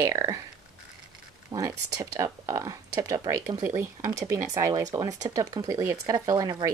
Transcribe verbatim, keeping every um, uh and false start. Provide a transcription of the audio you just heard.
When it's tipped up, uh, tipped upright completely. I'm tipping it sideways, but when it's tipped up completely, it's got a fill line of right.